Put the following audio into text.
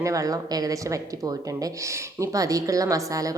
വെള്ളം ഏകദേശം വറ്റി പോയിട്ടുണ്ട്. ഇനിയിപ്പോൾ അതിലേക്കുള്ള മസാലകൾ.